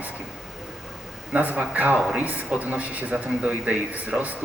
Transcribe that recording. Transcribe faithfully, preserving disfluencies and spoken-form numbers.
Nazwa Kaoris odnosi się zatem do idei wzrostu.